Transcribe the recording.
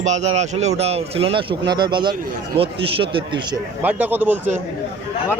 বাজার আসলে ওটা ছিল না, শুকনাটার বাজার 3200 3300। বাড়িটা কত বলছে? আমার।